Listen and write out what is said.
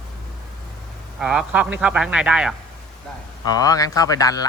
อ๋อคอกนี่เข้าไปข้างในได้เหรอ ได้ อ๋อ งั้นเข้าไปดัน